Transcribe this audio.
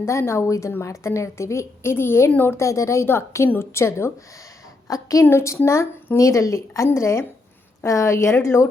ನಾವು ಇದನ್ನು ಮಾಡ್ತಾನೆ ಇರ್ತೀವಿ. ಇದು ಏನು ನೋಡ್ತಾ ಇದ್ದಾರೆ, ಇದು ಅಕ್ಕಿ ನುಚ್ಚದು. ಅಕ್ಕಿ ನುಚ್ಚನ್ನ ನೀರಲ್ಲಿ ಅಂದರೆ 2 ಲೋಟ.